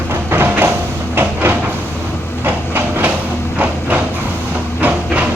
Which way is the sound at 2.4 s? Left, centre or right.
Right.